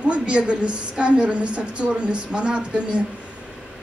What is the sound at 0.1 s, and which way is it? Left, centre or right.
A woman's voice, right.